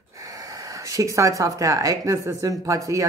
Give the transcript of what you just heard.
Schicksalshafte Ereignisse sind passiert.